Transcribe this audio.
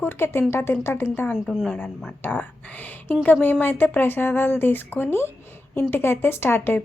ఊరికే తింటా తింటా తింటా అంటున్నాడు అనమాట. ఇంకా మేమైతే ప్రసాదాలు తీసుకొని ఇంటికైతే స్టార్ట్.